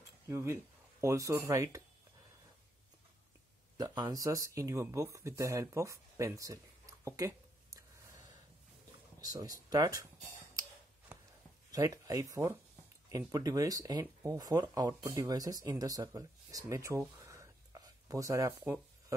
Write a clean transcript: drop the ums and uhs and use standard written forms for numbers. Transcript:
You will also write the answers in your book with the help of pencil. Okay, so start. Write I for input device and O for output devices in the circle. इसमें जो बहुत सारे आपको